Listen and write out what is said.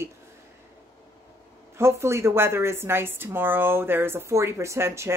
Hopefully the weather is nice tomorrow. There's a 40% chance.